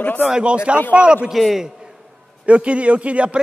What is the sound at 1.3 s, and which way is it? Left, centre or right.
Speech, centre.